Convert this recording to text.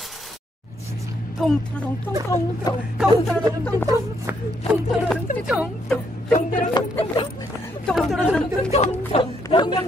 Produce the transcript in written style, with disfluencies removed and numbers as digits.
통통통통통 통통통통 통통통통 통통통통 통통통통.